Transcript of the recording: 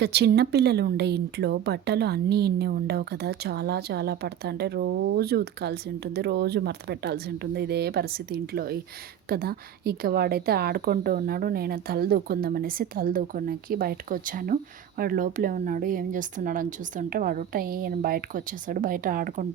ఇక చిన్నపిల్లలు ఉండే ఇంట్లో బట్టలు అన్నీ ఇన్ని ఉండవు కదా, చాలా చాలా పడతా అంటే రోజు ఉతకాల్సి ఉంటుంది, రోజు మడత పెట్టాల్సి ఉంటుంది. ఇదే పరిస్థితి ఇంట్లో కదా. ఇక వాడైతే ఆడుకుంటూ ఉన్నాడు. నేను తల దూకుందామనేసి తల దూకున్నాకి బయటకు వచ్చాను. వాడు లోపలే ఉన్నాడు, ఏం చేస్తున్నాడు అని చూస్తుంటే వాడు టైం బయటకు వచ్చేసాడు, బయట ఆడుకుంటూ.